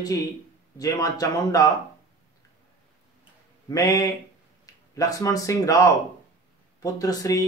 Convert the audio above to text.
जय मां चामुंडा। मैं लक्ष्मण सिंह राव, पुत्र श्री।